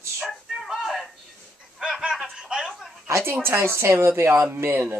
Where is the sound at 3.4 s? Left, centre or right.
Right.